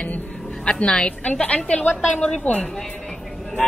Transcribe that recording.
At night. Until what time, Oripon?